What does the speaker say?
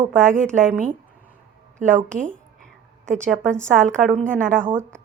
भोपळा घेतला आहे मी, लौकी, त्याची आपण साल काढून घेणार आहोत.